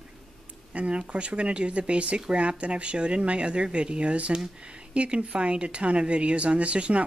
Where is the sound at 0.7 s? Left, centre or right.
Right.